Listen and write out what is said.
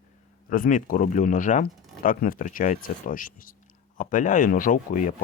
Розмітку роблю ножем, так не втрачається точність. А пиляю ножовкою.